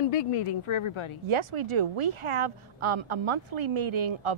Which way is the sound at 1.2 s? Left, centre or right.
Right.